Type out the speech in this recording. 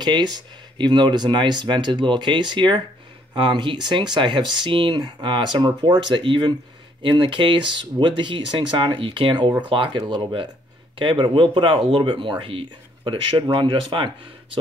Case, even though it is a nice vented little case here. Heat sinks, I have seen some reports that even in the case with the heat sinks on it, you can overclock it a little bit. Okay, but it will put out a little bit more heat, but it should run just fine. So